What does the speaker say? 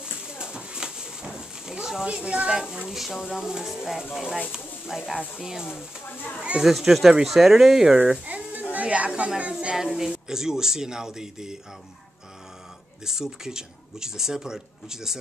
They show us respect and we show them respect. They like our family. Is this just every Saturday or? Yeah, I come every Saturday. As you will see now, the soup kitchen, which is a separate.